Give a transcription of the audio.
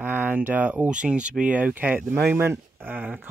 And all seems to be okay at the moment.